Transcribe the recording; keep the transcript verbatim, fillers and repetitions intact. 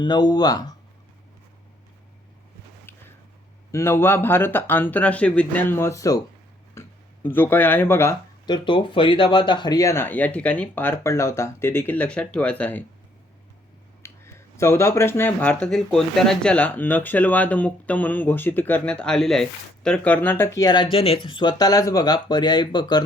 नववा नववा भारत आंतरराष्ट्रीय विज्ञान महोत्सव जो काही आहे बघा, तर तो फरीदाबाद, हरियाणा या ठिकाणी पार पडला होता. ते देखील लक्षात ठेवायचं आहे. चौदा प्रश्न आहे, भारतातील कोणत्या राज्याला नक्षलवाद मुक्त म्हणून घोषित करण्यात आलेले आहे? तर कर्नाटक या राज्यानेच स्वतःलाच बघा, पर्याय ब.